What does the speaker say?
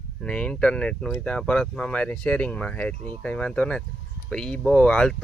ને ઇન્ટરનેટનું ત્યાં ભરતમાં મારી શેરિંગમાં છે, એટલે એ કંઈ વાંધો નથી, પણ એ બહુ હાલતું.